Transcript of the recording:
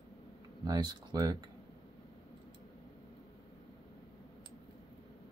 Nice click.